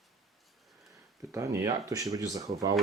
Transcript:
Pytanie, jak to się będzie zachowało.